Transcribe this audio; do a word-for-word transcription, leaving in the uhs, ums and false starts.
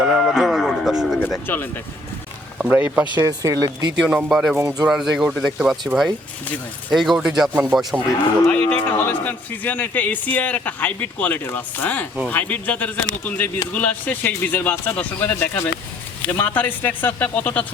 তাহলে আমরা জোড়া গরুটি দর্শকদেরকে দেখ। চলেন দেখেন। আমরা এই পাশে সিরিয়ালের দ্বিতীয় নম্বর এবং জোড়ার যে গরুটি দেখতে পাচ্ছি ভাই, জি ভাই, এই গরুটির জাতমান বয়স সম্পর্কে একটু বলুন। ভাই এটা একটা হলস্টাইন ফ্রিজিয়ান, এটা এশিয়ার একটা হাইব্রিড কোয়ালিটির বাচ্চা। হ্যাঁ, হাইব্রিড জাতের যে নতুন যে বীজগুলো আসছে সেই বীজের বাচ্চা। দর্শক ভাইদের দেখাবেন যে মাথার স্ট্রাকচারটা কতটা।